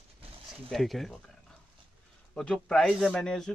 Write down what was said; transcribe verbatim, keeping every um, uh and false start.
इसकी बैक भी ठीक है। वर्क आएगा। और जो प्राइस है मैंने इसे।